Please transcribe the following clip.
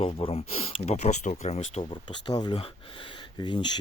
Стовбуром, бо просто окремий стовбур поставлю в іншій.